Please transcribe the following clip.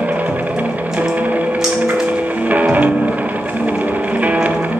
(no speech)